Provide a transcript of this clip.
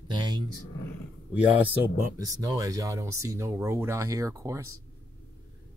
Things. We also bumping snow, as y'all don't see no road out here, of course.